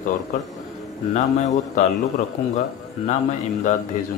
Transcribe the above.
तौर पर ना मैं वो ताल्लुक़ रखूँगा, ना मैं इमदाद भेजूँगा।